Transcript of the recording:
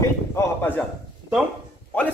Ok? Ó, rapaziada. Então, olha.